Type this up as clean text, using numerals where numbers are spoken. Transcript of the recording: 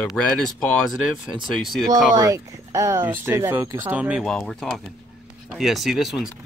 The red is positive, and so you see the cover. Like, oh, you stay focused on me while we're talking. Sorry. Yeah, see, this one's